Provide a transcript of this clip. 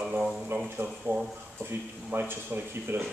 long tail form, or if you might just want to keep it as